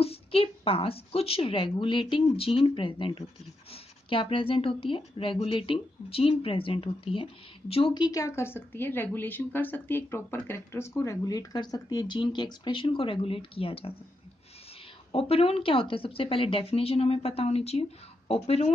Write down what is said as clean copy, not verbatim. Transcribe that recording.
उसके पास कुछ regulating gene present होती है। क्या प्रेजेंट होती है? Regulating gene present होती है, जो कि क्या कर सकती है? रेगुलेशन कर सकती है, एक प्रॉपर कैरेक्टर्स को रेगुलेट कर सकती है, जीन के एक्सप्रेशन को रेगुलेट किया जा सकता है। ओपेरोन क्या होता है? सबसे पहले डेफिनेशन हमें पता होनी चाहिए। ओपेरोन।